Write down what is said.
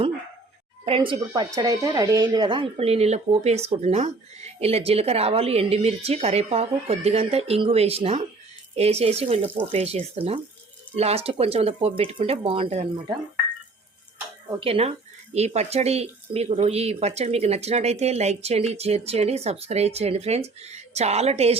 Friends, ఇప్పుడు పచ్చడి అయితే రెడీ అయింది కదా. ఇప్పుడు నేను ఇలా పోపు వేసుకుంటున్నా. ఇలా జీలకర్ర, ఆవాలు, ఎండుమిర్చి, కరివేపాకు, కొద్దిగంత ఇంగు వేసేసి ఇలా పోపు వేసేస్తున్నా. లాస్ట్ కొంచెం అంత పోపు పెట్టుకుంటే బాగుంటుంది అనమాట. ఓకేనా? ఈ పచ్చడి మీకు నచ్చినట్టయితే లైక్ చేయండి, షేర్ చేయండి, సబ్స్క్రైబ్ చేయండి ఫ్రెండ్స్. చాలా టేస్ట్.